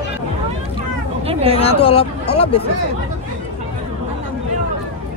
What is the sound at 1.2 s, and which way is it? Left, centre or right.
Speech, centre.